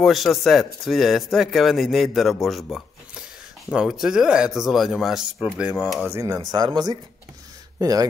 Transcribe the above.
A szett, figyelj, ezt meg kell venni így négy darabosba. Na, úgyhogy lehet, az olajnyomás probléma az innen származik. Mindjárt.